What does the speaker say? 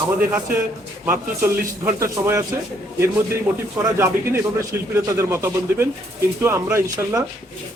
আমাদের কাছে মাত্র 40 ঘন্টা সময় আছে, এর মধ্যে এই মোটিভ করা যাবে কিনা এভাবে শিল্পীরা তাদের মতামত দেবেন। কিন্তু আমরা ইনশাল্লাহ।